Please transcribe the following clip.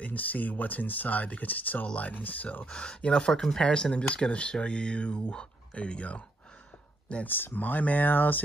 And see what's inside because it's so light. And so, you know, for comparison, I'm just gonna show you. There you go. That's my mouse.